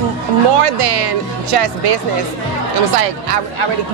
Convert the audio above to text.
More than just business. It was like I really